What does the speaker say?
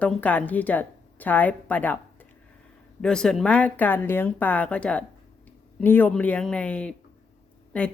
ต้องการที่จะใช้ประดับ โดยส่วนมากการเลี้ยงปลาก็จะ นิยมเลี้ยงใน